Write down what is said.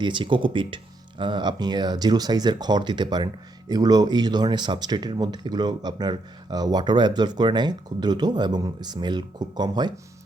দিয়েছি কোকোপিট, আপনি জিরো সাইজের খড় দিতে পারেন। এগুলো এই ধরনের সাবস্ট্রেটের মধ্যে এগুলো আপনার ওয়াটারও অ্যাবজর্ব করে নেয় খুব দ্রুত এবং স্মেল খুব কম হয়।